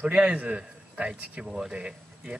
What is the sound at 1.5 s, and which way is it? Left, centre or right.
Speech, centre.